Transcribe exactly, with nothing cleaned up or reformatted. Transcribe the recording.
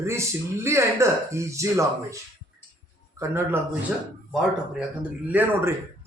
Very silly and easy language Kannada language ಭಾಳ tough ರೀ. ಯಾಕಂದ್ರೆ ಇಲ್ಲೇ ನೋಡ್ರಿ.